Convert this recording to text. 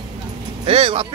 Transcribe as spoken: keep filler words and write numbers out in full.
ए Vapi.